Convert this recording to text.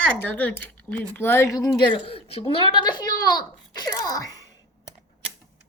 너도 이 부활 죽은 죄로 죽음을 받으시오.